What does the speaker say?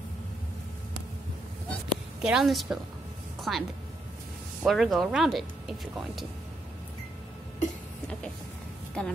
Get on this pillow. Climb it. Or go around it if you're going to. Okay. Gonna.